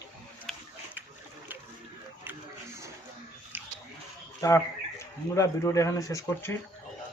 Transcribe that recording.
তা বন্ধুরা, ভিডিওটা এখানে শেষ করছি।